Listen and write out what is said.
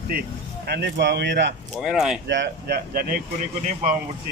Putih. Ini bawang merah. Bawang merah eh? Jadi kuning-kuning bawang putih.